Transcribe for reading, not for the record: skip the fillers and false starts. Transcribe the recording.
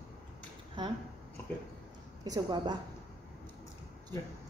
Huh? Okay. It's a guava. Yeah.